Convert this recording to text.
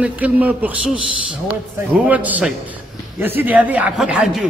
كلمة بخصوص هواة الصيد. يا سيدي هذه على كل حال.